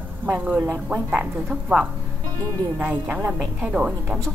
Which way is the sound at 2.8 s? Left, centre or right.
Right.